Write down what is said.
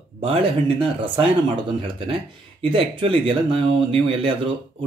ಬಾಳೆಹಣ್ಣಿನ ರಸಾಯನ ಮಾಡೋದನ್ನು ಹೇಳ್ತೇನೆ. ಇದು ಆ್ಯಕ್ಚುಲಿ ಇದೆಯಲ್ಲ, ನೀವು ಎಲ್ಲಿಯಾದರೂ.